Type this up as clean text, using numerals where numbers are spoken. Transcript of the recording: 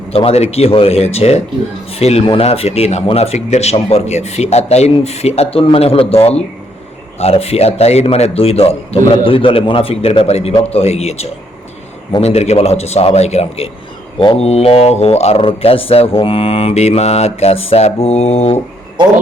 তোমাদের কি হয়েছে? ফিল মুনাফিকিনা, মুনাফিকদের সম্পর্কে। ফিআতাইন, ফিআতুন মানে হলো দল, আর ফিআতাইন মানে দুই দল। তোমরা দুই দলে মুনাফিকদের ব্যাপারে বিভক্ত হয়ে গিয়েছো। মুমিনদেরকে বলা হচ্ছে, সাহাবায়ে কেরামকে। ওয়াল্লাহু আরকাসাহুম বিমা কাসাবু।